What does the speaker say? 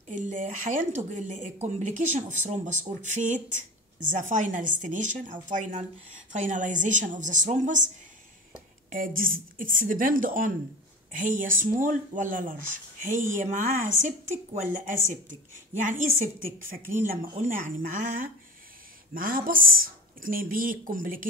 اللي هينتج ال complication of thrombus or fate the final destination أو finalization of the thrombus، it's depend on هي small ولا large، هي معاها septic ولا aseptic. يعني إيه septic؟ فاكرين لما قلنا يعني معاها pus، it may be complication.